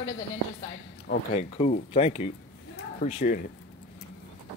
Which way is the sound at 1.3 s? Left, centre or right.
Left.